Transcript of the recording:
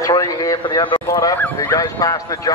Three here for the under Potter, who goes past the jump.